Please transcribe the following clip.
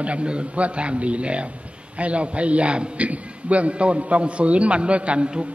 ดำเนินเพื่อทางดีแล้วให้เราพยายาม เบื้องต้นต้องฝืนมันด้วยกันทุก